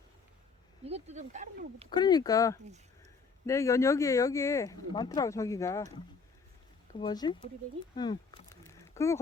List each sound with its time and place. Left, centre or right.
0.9 s speech: right
1.9 s speech: centre
7.0 s speech: centre
8.1 s a sound: centre